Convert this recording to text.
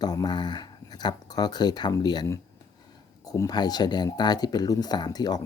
ต่อมานะครับก็เคยทำเหรียญ คุ้มภัยชายแดนใต้ที่เป็นรุ่น 3 ที่ออก